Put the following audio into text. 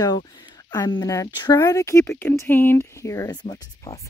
So I'm gonna try to keep it contained here as much as possible.